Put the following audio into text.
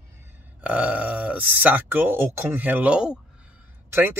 Sacó o congeló.